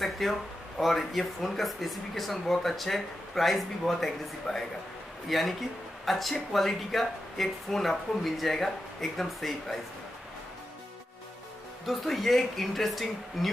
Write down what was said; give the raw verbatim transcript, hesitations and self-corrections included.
सकते हो। और ये फ़ोन का स्पेसिफिकेशन बहुत अच्छा है, प्राइस भी बहुत एग्रेसिव आएगा, यानी कि अच्छे क्वालिटी का एक फ़ोन आपको मिल जाएगा एकदम सही प्राइस में। दोस्तों ये एक इंटरेस्टिंग न्यू।